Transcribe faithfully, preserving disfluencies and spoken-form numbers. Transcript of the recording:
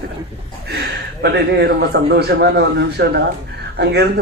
But இது ரொம்ப சந்தோஷமான ஒரு நிமிஷம்னா அங்கேருந்து.